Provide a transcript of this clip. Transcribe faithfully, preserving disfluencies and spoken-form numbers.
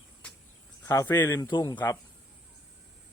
คาเฟ่ริมทุ่งครับ